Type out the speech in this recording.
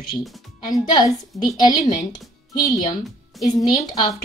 And thus the element helium is named after